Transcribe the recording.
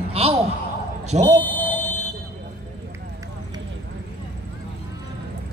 เอา ชก